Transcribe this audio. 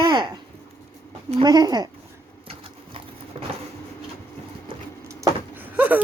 แม่